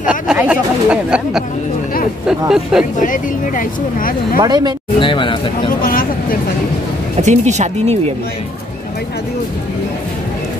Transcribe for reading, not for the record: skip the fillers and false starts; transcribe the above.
250 का ये है मैम। हाँ। बड़े दिल में 250 बना दो ना। बड़े में नहीं बना सकते। हम लोग बना सकते हैं खाली। अच्छा, इनकी शादी नहीं हुई अभी? हमारी शादी हो चुकी है।